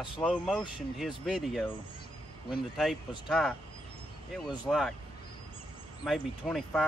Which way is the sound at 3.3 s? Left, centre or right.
Centre.